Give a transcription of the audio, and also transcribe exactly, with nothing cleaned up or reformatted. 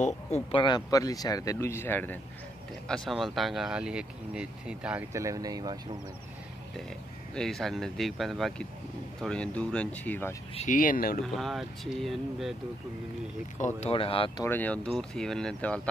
ऊपर परली साइड ते दूजी साइड ते ते असां वल तांगा हाली एक हिंदे थी ताक चले वने वाशरूम में ते ये साडे नज़दीक पैंदे, बाकी थोड़े जे दूर हैं। छी वाशरूम छी हैं ऊपर। हां, छी हैं बे दूर पंदे एक। ओ थोड़े, हां, थोड़े जे दूर थी वने ते वल।